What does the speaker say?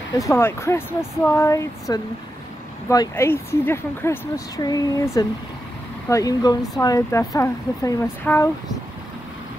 It's got like Christmas lights and like 80 different Christmas trees, and like you can go inside the famous house.